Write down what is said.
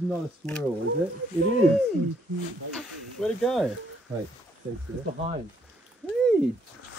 Not a squirrel, is it? It is. Where'd it go? Wait, stay still. It's behind. Hey!